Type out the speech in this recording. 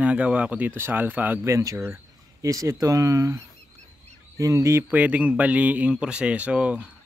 Ginagawa ko dito sa Alpha Adventure is itong hindi pwedeng baliing proseso.